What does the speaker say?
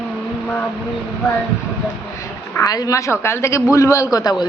মা ভুলভাল কথা বলে। আজ মা সকাল থেকে ভুলভাল কথা বলছে।